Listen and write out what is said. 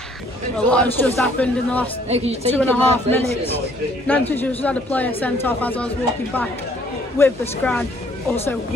A lot has just happened in the last 2.5 minutes. Nantwich just had a player sent off as I was walking back with the scran. Also,